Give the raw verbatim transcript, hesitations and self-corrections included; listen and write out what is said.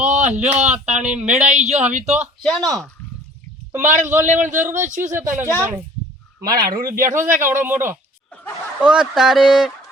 ઓ લ્યો, તાણી મેળાઈ ગયો હવે તો. શેનો? તો મારે લોન લેવાની જરૂર જ શું છે તને? કેમ? તાણે? મારા હારું બેઠો છે કે આવડો મોટો. ઓ તારે.